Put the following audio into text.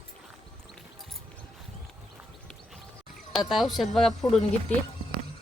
आता औषध बघा फोडून घेते.